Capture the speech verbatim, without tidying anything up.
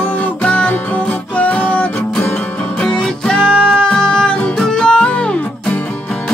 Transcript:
Ugan pupot Ijan dulong.